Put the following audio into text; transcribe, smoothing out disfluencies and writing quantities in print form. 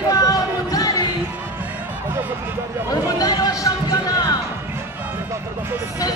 Umudari wa shampiyona.